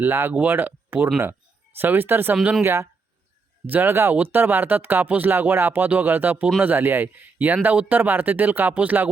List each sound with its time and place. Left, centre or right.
0.0 s speech: right
3.7 s speech: right
8.7 s speech: right